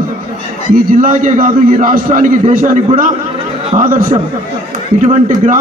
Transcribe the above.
ఈ జిల్లాకే కాదు, ఈ రాష్ట్రానికి, దేశానికి కూడా ఆదర్శం. ఇటువంటి గ్రామ.